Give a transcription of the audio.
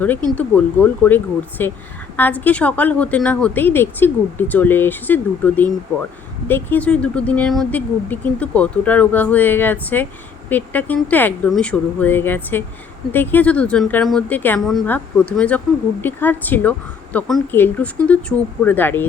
ধরে কিন্তু গোল গোল করে ঘুরছে। আজকে সকাল হতে না হতেই দেখছি গুড্ডি চলে এসেছে দুটো দিন পর। দেখেছো এই দুটো দিনের মধ্যে গুড্ডি কিন্তু কতটা রোগা হয়ে গেছে, পেটটা কিন্তু একদমই সরু হয়ে গেছে। দেখেছো দুজনকার মধ্যে কেমন ভাব। প্রথমে যখন গুড্ডি খাচ্ছিল তখন কেলটুস কিন্তু চুপ করে দাঁড়িয়ে।